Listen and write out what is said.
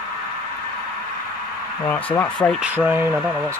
Right, so that freight train, I don't know what's